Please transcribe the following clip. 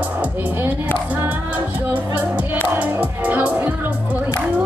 Anytime you'll forget how beautiful you.